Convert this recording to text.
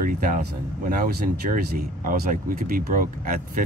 30,000. When I was in Jersey, I was like, we could be broke at